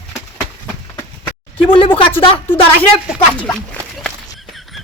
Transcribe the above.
কি বললি বোকাচুদা? তুই দাঁড়াস রে বোকাচুদা।